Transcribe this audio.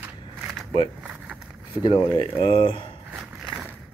But forget all that.